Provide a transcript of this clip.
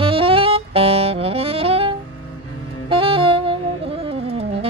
(no speech)